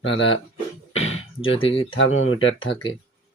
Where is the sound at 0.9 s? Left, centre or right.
Left.